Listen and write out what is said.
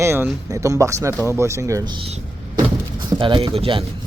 Ngayon, itong box na to, boys and girls, lalagay ko dyan.